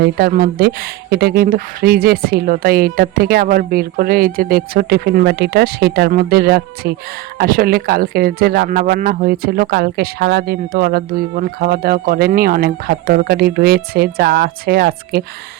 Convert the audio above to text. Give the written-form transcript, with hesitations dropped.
এটার মধ্যে, এটা কিন্তু ফ্রিজে ছিল, তাই এটার থেকে আবার বের করে এই যে দেখছো টিফিন বাটিটা, সেটার মধ্যে রাখছি। আসলে কালকে যে রান্না বান্না হয়েছিল, কালকে সারাদিন তো ওরা দুই বোন খাওয়া দাওয়া করেনি, অনেক ভাত তরকারি রয়েছে, যা আছে আজকে।